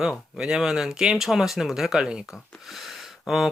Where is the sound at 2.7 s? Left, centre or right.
Centre.